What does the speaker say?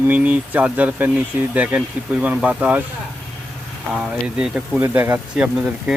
Mini charger fan নিয়েছি, দেখেন কি পরিমাণ বাতাস। আর এই যে এটা খুলে দেখাচ্ছি আপনাদেরকে।